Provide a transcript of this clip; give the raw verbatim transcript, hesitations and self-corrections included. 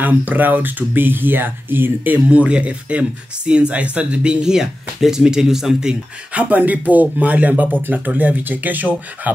I'm proud to be here in Emuria F M since I started being here. Let me tell you something. Hapa ndipo mahali ambapo tunatolea vichekesho.